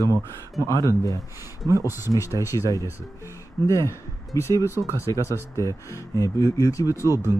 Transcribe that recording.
ども、もうあるんで、もうおすすめしたい資材です。で、微生物を活性化させて、有機物を分